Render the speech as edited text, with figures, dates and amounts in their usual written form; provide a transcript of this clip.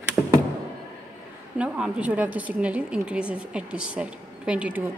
Now amplitude of the signal is increases at this side, 22.